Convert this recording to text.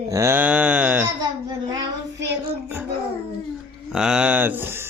হ্যাঁ। যাবে না, আমার ফেরত দিতে হবে। হ্যাঁ।